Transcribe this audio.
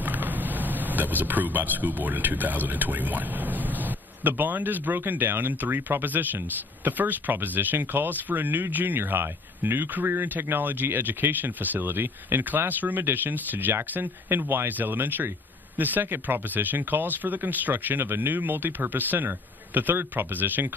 That was approved by the school board in 2021. The bond is broken down in three propositions. The first proposition calls for a new junior high, new career and technology education facility, and classroom additions to Jackson and Wise Elementary. The second proposition calls for the construction of a new multipurpose center. The third proposition